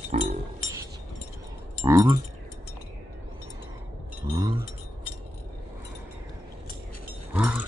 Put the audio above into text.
Fast. Ready? Ready? Ready?